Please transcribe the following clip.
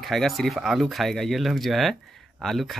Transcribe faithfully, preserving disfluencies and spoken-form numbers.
खाएगा, सिर्फ आलू खाएगा। ये लोग जो है आलू खा।